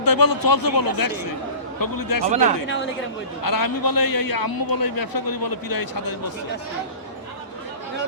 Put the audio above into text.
তাই বলো, চলছে বলো, দেখছে সবগুলি দেখছে হবে না? আর আমি বলে এই আম্মু বলে এই ব্যবসা করি বলে প্রায় 27 বছর।